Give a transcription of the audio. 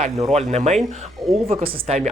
Роль не main у екосистемі.